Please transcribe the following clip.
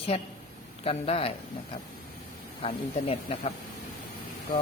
แชทกันได้นะครับ ผ่านอินเทอร์เน็ตนะครับ ก็